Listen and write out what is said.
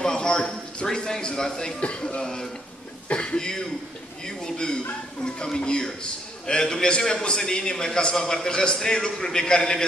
My heart three things that I think you will do in the coming years. Dumnezeu mi-a pus în inimă ca să vă împărtășesc trei lucruri pe care le veți